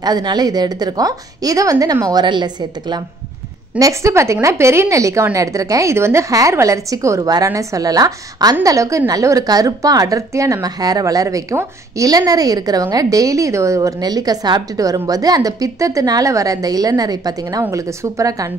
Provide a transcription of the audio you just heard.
அதனால இதை எடுத்திருக்கோம். இதை வந்து நம்ம உரல்ல சேர்த்துக்கலாம். நெக்ஸ்ட்டு பார்த்தீங்கன்னா பெரிய நெல்லிக்காய் ஒன்று எடுத்திருக்கேன். இது வந்து ஹேர் வளர்ச்சிக்கு ஒரு வரம்னு சொல்லலாம். அந்த அளவுக்கு நல்ல ஒரு கருப்பாக அடர்த்தியாக நம்ம ஹேரை வளர வைக்கும். இளநரை இருக்கிறவங்க டெய்லி இது ஒரு நெல்லிக்காய் சாப்பிட்டுட்டு வரும்போது அந்த பித்தத்தினால வர அந்த இளநரை பார்த்தீங்கன்னா உங்களுக்கு சூப்பராக.